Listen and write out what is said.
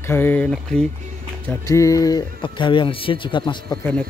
Pegawai negeri. Jadi pegawai yang di sini juga masih pegawai negeri.